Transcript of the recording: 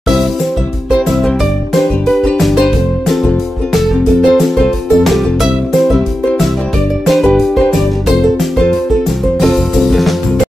(no speech)